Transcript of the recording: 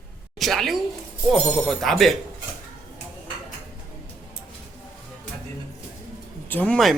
ચાલ્યું. ઓહો, ધાબે જમાય.